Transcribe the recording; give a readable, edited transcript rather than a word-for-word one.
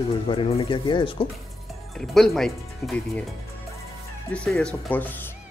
तो इस बार इन्होंने क्या किया है, इसको ट्रिपल माइक दे दिए हैं, जिससे yes of course.